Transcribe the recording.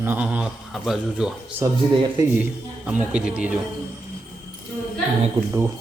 આ બાજુ જો સબ્જી તૈયાર થઈ ગઈ, આ મૂકી દીધી જો. અને ગુડ્ડુ.